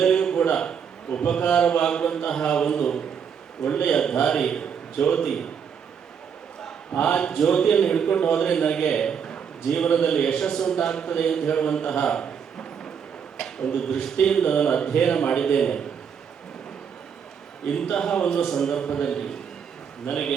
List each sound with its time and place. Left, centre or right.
0.0 s a sound: centre
0.5 s a man's voice: centre
3.6 s a man's voice: left
3.8 s a man's voice: centre
7.2 s a man's voice: centre
17.7 s a man's voice: centre